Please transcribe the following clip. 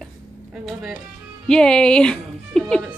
I love it. Yay. I love it.